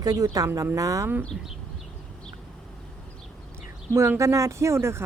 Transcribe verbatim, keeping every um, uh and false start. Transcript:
ก็อยู่ตามลำน้ำ เมืองก็น่าเที่ยวเด้อค่ะ